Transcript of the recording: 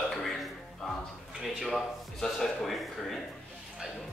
Korean bands. Konnichiwa. Is that South Korean? Korean? I don't.